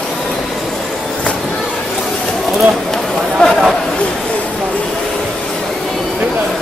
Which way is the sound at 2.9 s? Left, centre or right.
Centre.